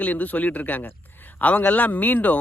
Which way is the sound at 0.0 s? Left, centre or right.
Left.